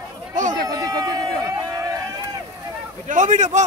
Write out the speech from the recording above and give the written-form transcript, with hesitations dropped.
పో. పో బిడ్డ, పో.